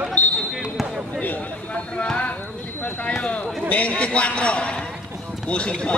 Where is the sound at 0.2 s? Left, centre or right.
Left.